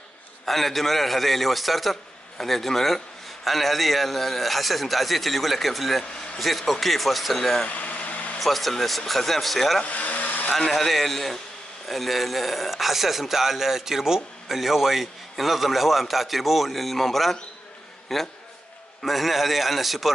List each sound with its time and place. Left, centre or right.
0.5 s a man's voice: centre
7.6 s vehicle: left
8.4 s a man's voice: centre
9.8 s a sound: left
10.7 s a man's voice: centre